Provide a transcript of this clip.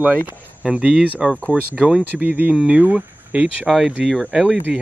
Like, and these are of course going to be the new HID or LED.